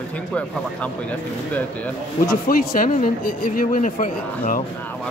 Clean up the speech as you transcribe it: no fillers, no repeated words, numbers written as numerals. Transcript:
I think with a proper camp, I definitely would be out there. Would you fight Senan if you win a fight? No. Nah,